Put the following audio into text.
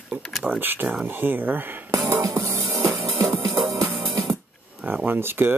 Bunch down here. That one's good.